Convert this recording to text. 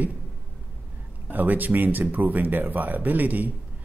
which means improving their viability.